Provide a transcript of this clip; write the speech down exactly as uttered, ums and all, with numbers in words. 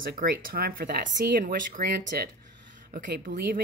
A great time for that. See and wish granted. Okay, believe